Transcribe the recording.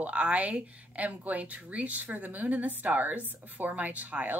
I am going to reach for the moon and the stars for my child.